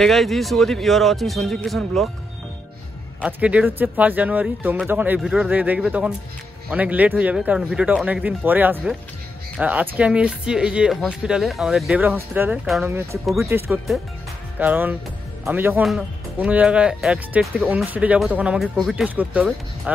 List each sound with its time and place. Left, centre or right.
0.0 s speech: centre
3.2 s speech: centre